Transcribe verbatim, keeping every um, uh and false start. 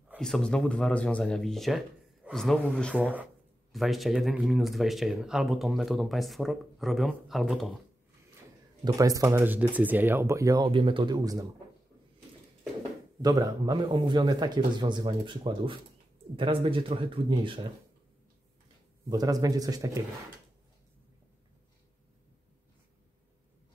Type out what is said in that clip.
I są znowu dwa rozwiązania, widzicie? Znowu wyszło dwadzieścia jeden i minus dwadzieścia jeden. Albo tą metodą Państwo robią, albo tą. Do Państwa należy decyzja. Ja, oba, ja obie metody uznam. Dobra, mamy omówione takie rozwiązywanie przykładów. Teraz będzie trochę trudniejsze, bo teraz będzie coś takiego.